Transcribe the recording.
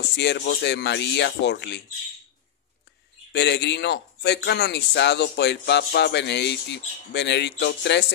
Siervos de María Forli. Peregrino fue canonizado por el Papa Benedicto XIII.